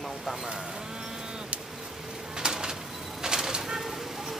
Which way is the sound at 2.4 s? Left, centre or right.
Right.